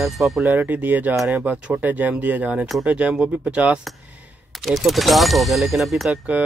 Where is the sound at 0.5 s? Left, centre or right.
Right.